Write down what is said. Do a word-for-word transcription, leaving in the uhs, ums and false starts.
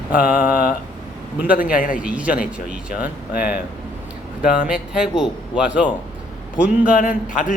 아, 문 닫은 게 아니라 이제 이전했죠. 이전. 예. 그 다음에 태국 와서 본가는 닫으.